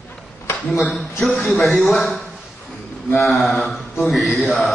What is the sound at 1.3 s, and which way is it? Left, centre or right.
Speech, centre.